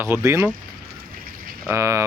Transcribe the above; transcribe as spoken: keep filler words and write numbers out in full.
Годину. Е,